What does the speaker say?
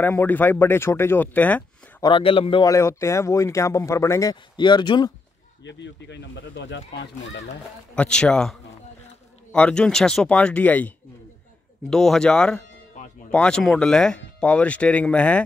Modify बड़े छोटे जो होते हैं और आगे लंबे वाले होते हैं वो इनके यहाँ बम्पर बनेंगे। ये अर्जुन, ये भी यूपी का ही नंबर है, 2005 मॉडल है। अच्छा, अर्जुन 605 DI 2005 model है, पावर स्टेयरिंग में है।